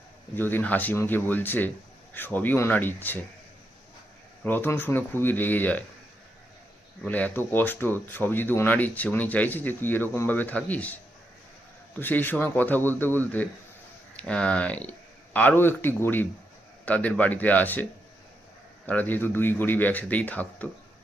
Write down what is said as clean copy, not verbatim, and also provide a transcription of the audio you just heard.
যতীন হাসি মুখে বলছে, সবই ওনার ইচ্ছে। রতন শুনে খুবই রেগে যায়, বলে এত কষ্ট, সব যদি ওনার ইচ্ছে, উনি চাইছে যে তুই এরকমভাবে থাকিস। তো সেই সময় কথা বলতে বলতে আরও একটি গরিব তাদের বাড়িতে আসে। তারা যেহেতু দুই গরিব একসাথেই থাকতো।